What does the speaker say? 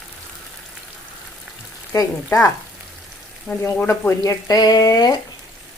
കഴിഞ്ഞിട്ടാ. ആദ്യം കൂടെ പൊരിയട്ടെ.